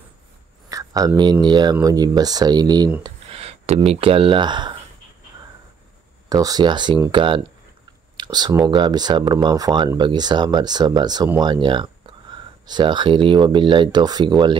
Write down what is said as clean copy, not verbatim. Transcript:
Amin ya mujibas sailin. Demikianlah tausiah singkat. Semoga bisa bermanfaat bagi sahabat-sahabat semuanya. Saya akhiri, wabillahi taufiq wal.